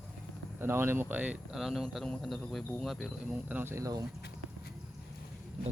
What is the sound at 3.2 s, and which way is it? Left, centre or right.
Speech, centre.